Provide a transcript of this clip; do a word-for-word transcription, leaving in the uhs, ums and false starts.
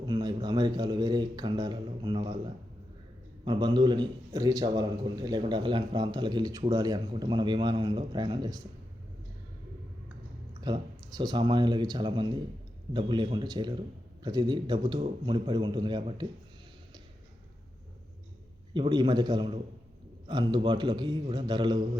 ఉన్న ఇప్పుడు అమెరికాలో వేరే ఖండాలలో ఉన్న వాళ్ళ మన బంధువులని రీచ్ అవ్వాలనుకుంటే, లేకుంటే అలాంటి ప్రాంతాలకు వెళ్ళి చూడాలి అనుకుంటే మనం విమానంలో ప్రయాణం చేస్తాం కదా. సో సామాన్యులకి చాలామంది డబ్బులు లేకుంటే చేయలేరు. ప్రతిదీ డబ్బుతో ముడిపడి ఉంటుంది కాబట్టి ఇప్పుడు ఈ మధ్యకాలంలో అందుబాటులోకి కూడా ధరలు.